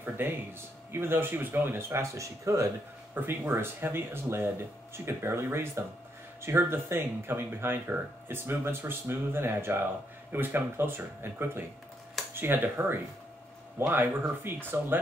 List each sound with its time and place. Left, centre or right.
0.2 s speech: right
3.2 s speech: right